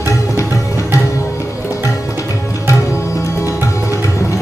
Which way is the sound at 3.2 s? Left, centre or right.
Left.